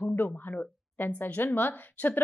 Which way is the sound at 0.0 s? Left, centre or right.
Left.